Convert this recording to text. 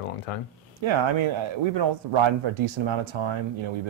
A long time. Yeah, I mean, we've been all riding for a decent amount of time. You know, we've